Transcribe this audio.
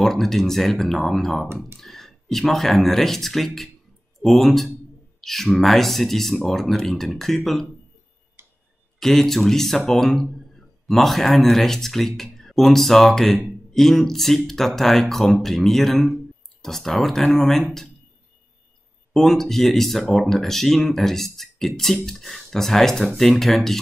Ordner denselben Namen haben. Ich mache einen Rechtsklick und schmeiße diesen Ordner in den Kübel, gehe zu Lissabon, mache einen Rechtsklick und sage in ZIP-Datei komprimieren. Das dauert einen Moment. Und hier ist der Ordner erschienen, er ist gezippt. Das heißt, den könnte ich